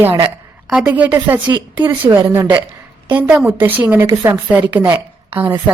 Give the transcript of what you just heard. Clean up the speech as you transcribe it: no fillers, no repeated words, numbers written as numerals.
ആണ്. അത് കേട്ട് സച്ചി തിരിച്ചു വരുന്നുണ്ട്. എന്താ മുത്തശ്ശി ഇങ്ങനെയൊക്കെ സംസാരിക്കുന്നേ? അങ്ങനെ.